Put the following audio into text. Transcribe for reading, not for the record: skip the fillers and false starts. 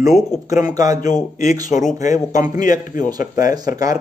लोक उपक्रम का जो एक स्वरूप है वो कंपनी एक्ट भी हो सकता है। सरकार।